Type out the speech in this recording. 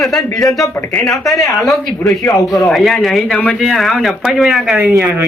હતા ને બીજાને તો ભટકાઈને આવતા રે. હાલો કે ભૂરો શું આવું કરો? અહીંયા નહીં, તમે તો યાર આવ નફા જ વિના કરે યાર.